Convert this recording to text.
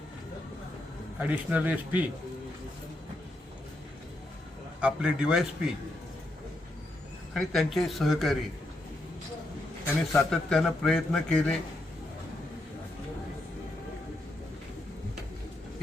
Additional SP, आपले DYSP आणि त्यांचे सहकारी यांनी सातत्यानं प्रयत्न केले.